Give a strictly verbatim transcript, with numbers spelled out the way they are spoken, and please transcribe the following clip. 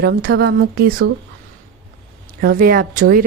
ગરમ થવા મૂકીશું. હવે આપ જોઈ